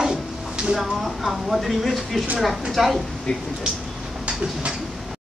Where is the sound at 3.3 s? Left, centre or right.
Left.